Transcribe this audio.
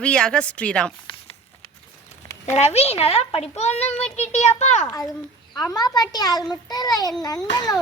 கவியாக ஸ்ரீராம். ரவி, நல்லா படிப்பு ஒன்றும் விட்டுட்டியாப்பா? அது ஆமா பாட்டி, அது மட்டும் இல்லை, என் நண்பன்.